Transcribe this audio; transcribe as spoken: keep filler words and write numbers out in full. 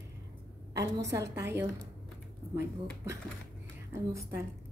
Almusal tayo. Oh, may buhok pa. Almusal.